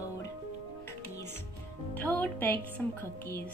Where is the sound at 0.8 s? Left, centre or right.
Left.